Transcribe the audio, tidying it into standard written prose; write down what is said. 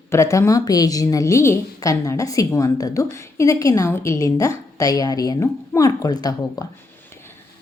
ಪ್ರಥಮ ಪೇಜಿನಲ್ಲಿಯೇ ಕನ್ನಡ ಸಿಗುವಂಥದ್ದು. ಇದಕ್ಕೆ ನಾವು ಇಲ್ಲಿಂದ ತಯಾರಿಯನ್ನು ಮಾಡ್ಕೊಳ್ತಾ ಹೋಗುವ.